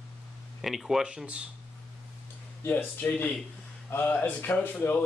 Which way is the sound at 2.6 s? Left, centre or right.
Left.